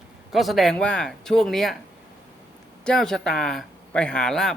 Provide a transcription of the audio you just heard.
ก็แสดงว่าช่วงนี้ เจ้าชะตาไปหาลาภ